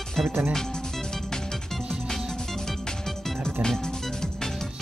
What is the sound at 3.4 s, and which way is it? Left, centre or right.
Music, left.